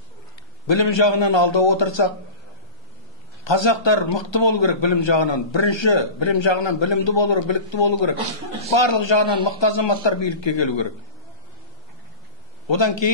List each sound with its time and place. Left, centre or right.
0.7 s a man's voice: left
3.4 s a man's voice: left
12.6 s a man's voice: left